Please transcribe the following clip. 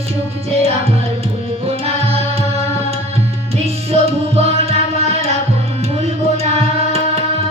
সুখ যে আমার ভুলবো না, বিশ্বভুবন আমার আপন ভুলবো না।